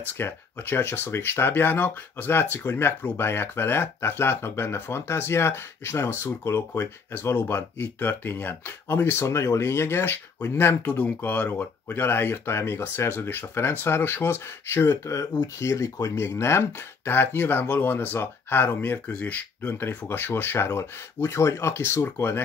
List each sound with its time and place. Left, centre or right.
0.0 s speech: left